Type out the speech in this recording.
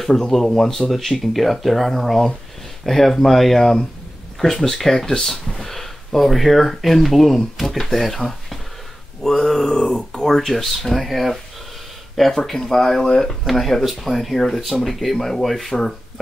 For the little one so that she can get up there on her own. I have my Christmas cactus over here in bloom. Look at that, huh? Whoa, gorgeous. And I have African violet, and I have this plant here that somebody gave my wife for